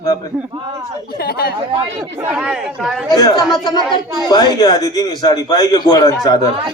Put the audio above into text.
बापरे. चमा चमा करते. पाहिजे आधी तिने साडी पाहिजे गोडान चादर.